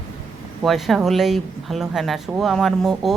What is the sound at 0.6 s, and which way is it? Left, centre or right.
Speech, centre.